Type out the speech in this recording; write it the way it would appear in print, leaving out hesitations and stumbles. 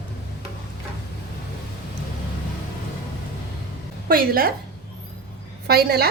இப்போ இதில் ஃபைனலாக